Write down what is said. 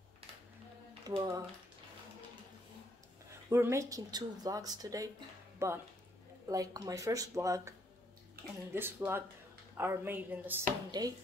But we're making two vlogs today, but like my first vlog and this vlog are made in the same day.